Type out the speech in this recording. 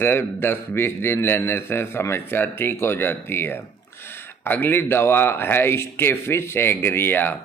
10-20 दिन लेने से समस्या ठीक हो जाती है। अगली दवा है स्टेफिसेग्रिया।